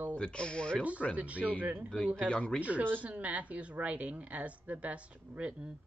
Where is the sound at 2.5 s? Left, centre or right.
Right.